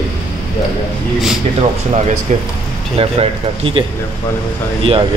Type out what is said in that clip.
ये आ गया, ये इंडिकेटर ऑप्शन आ गया इसके लेफ्ट राइट का, ठीक है। लेफ्ट वाले में सारे ये आ गया।